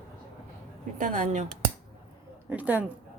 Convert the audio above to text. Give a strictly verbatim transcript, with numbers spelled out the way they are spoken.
일단 안녕. 일단.